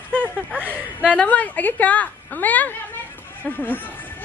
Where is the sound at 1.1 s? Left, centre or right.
Centre.